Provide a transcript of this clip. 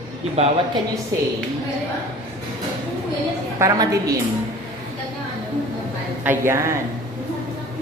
Diba? What can you say? Para madilim. Ayan.